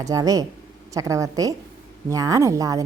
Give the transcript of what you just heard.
രാജാവേ, ചക്രവർത്തി, ഞാനല്ല.